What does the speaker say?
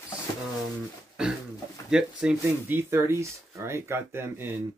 Yep, same thing, D30s. All right, got them in.